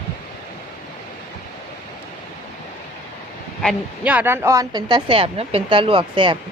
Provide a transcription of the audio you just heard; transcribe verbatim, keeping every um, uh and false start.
อันยอดอ่อนๆเป็นตาแสบนะเป็นตาลวกแสบ